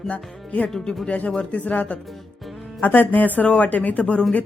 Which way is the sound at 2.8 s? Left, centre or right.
Left.